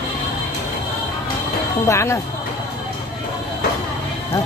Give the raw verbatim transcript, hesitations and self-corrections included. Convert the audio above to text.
Không bán à? Hả?